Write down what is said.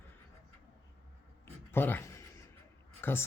Para. Kasa.